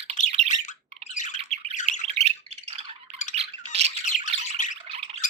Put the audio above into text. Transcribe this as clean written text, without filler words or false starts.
(no speech)